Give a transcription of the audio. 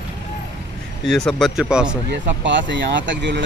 ये सब बच्चे पास हैं। ये सब पास हैं, यहाँ तक जो।